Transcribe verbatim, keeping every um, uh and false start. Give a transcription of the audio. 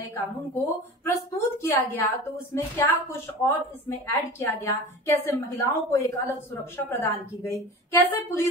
कानून को प्रस्तुत किया गया तो उसमें क्या कुछ और इसमें ऐड किया गया, कैसे महिलाओं को एक अलग सुरक्षा प्रदान की गई, कैसे पुलिस।